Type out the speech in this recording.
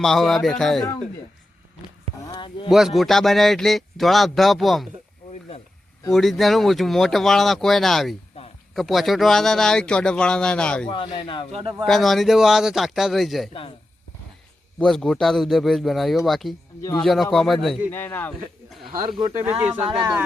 માહો આ બેઠા હે. બસ ગોટા બનાવે એટલે ધોળા ધપ આમ ઓરિજિનલ. હું મોટા વાળાના કોઈ ના આવી કે પોચોટ વાળાના ના આવી કે ચોડપ વાળાના ના આવી. પેલા નાની દવા વાળા તો ચાકતા જ રહી જાય. બસ ગોટા તો ઉદયભાઈ જ બનાવ્યો, બાકી બીજાનો કોમ જ નહીં. હર ગોટે में કેસર का.